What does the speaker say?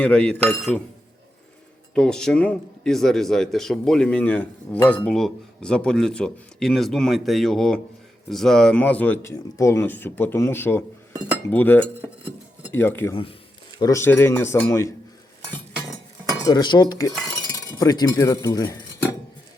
Міряєте цю толщину і зарізайте, щоб більш-менш у вас було заподлицо. І не здумайте його замазувати повністю, тому що буде, як його, розширення самої решетки при температурі.